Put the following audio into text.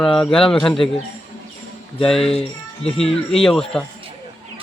আমরা গেলাম এখান থেকে, যাই দেখি এই অবস্থা।